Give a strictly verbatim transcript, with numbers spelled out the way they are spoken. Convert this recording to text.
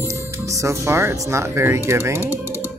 So far, it's not very giving.